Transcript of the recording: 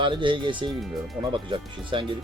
Sadece HGS'yi bilmiyorum. Ona bakacak bir şey. Sen gelip